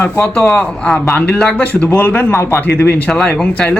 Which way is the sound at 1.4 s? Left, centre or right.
Centre.